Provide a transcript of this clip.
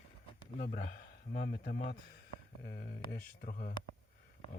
Dobra, mamy temat. Jeszcze trochę. O,